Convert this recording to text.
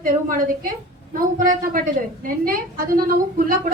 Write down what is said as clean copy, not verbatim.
ತೆರವು ಮಾಡೋದಕ್ಕೆ ನಾವು ಪ್ರಯತ್ನ ಪಟ್ಟಿದ್ದೇವೆ. ನಿನ್ನೆ ಅದನ್ನ ನಾವು ಖುಲ್ಲಾ ಕೂಡ.